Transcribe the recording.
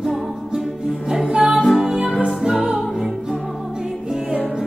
La mia questo mio core.